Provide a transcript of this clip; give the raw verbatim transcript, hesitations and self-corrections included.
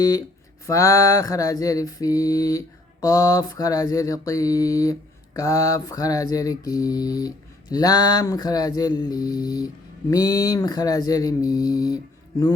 ফা খারাজের ফি, কফ খারাজের কি, কাফ খারাজের কি, লাম খারাজের লি, মিম খারাজের মি।